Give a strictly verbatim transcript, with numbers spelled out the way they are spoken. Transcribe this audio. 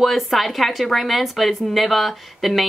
Was side character romance, but it's never the main.